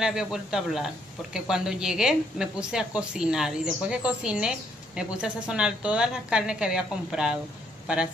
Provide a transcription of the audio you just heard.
Había vuelto a hablar porque cuando llegué me puse a cocinar y después que cociné me puse a sazonar todas las carnes que había comprado para